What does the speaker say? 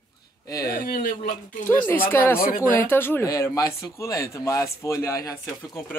É. Eu me lembro logo do começo. Tu disse que era suculenta, Júlio? Era mais suculenta, mas folhagem assim, eu fui comprando.